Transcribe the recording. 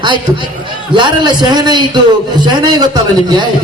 ಆಯ್ತು, ಯಾರೆಲ್ಲ ಶೆಹನೈ, ಇದು ಶೆಹನೈ ಗೊತ್ತಲ್ಲ ನಿಮ್ಗೆ?